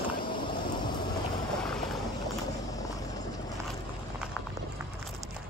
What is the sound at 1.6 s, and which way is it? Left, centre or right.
Boat, centre.